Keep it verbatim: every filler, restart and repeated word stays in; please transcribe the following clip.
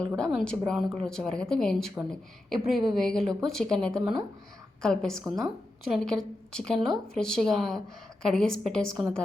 కూడా మంచి brown colour వచ్చే వరకు అయితే వేయించుకోండి. ఇప్పుడు ఇవి వేగేలోపు చికెన్ అయితే మనం కలిపేసుకుందాం. చూడండి, ఇక్కడ చికెన్లో ఫ్రెష్గా కడిగేసి పెట్టేసుకున్న తర్వాత.